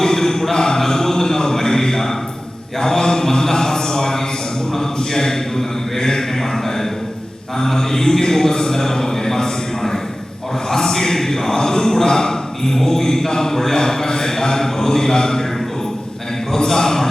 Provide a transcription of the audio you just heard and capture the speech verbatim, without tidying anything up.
ಇದ್ರು ಕೂಡ ನಗುವುದನ್ನು ಅವ್ರು ಮರೀಲಿಲ್ಲ. ಯಾವಾಗಲೂ ಮಂದಹಾಸವಾಗಿ ಸಂಪೂರ್ಣ ಖುಷಿಯಾಗಿದ್ದು ನನಗೆ ಪ್ರೇರೇಪಣೆ ಮಾಡ್ತಾ ಇದ್ರು. ನಾನು ಮತ್ತೆ ಯು ಕೆ ಹೋಗೋ ಸಂದರ್ಭ ಬಂದೆ M R C P ಮಾಡಕ್ಕೆ. ಅವ್ರು ಹಾಸಿಗೆ ಹಿಡಿದಿದ್ರು. ಆದ್ರೂ ಕೂಡ ನೀನು ಹೋಗು, ಇಂಥ ಒಂದು ಒಳ್ಳೆ ಅವಕಾಶ ಎಲ್ಲರಿಗೂ ಬರೋದಿಲ್ಲ ಅಂತ ಹೇಳ್ಬಿಟ್ಟು ನನಗೆ ಪ್ರೋತ್ಸಾಹ.